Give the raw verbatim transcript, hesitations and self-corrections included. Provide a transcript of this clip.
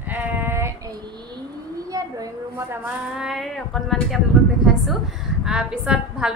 এইয়া ড্ৰয়িং ৰুমত আমাৰ অকণমানকৈ আপোনালোকক দেখাইছোঁ, পিছত ভাল।